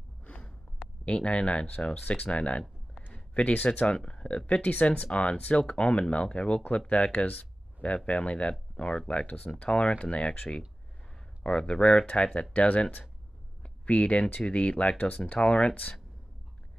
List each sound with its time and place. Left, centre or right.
1.0 s speech: left
2.0 s speech: left
3.1 s a sound: left
3.8 s speech: left
4.6 s speech: left
5.0 s speech: left
11.4 s speech: left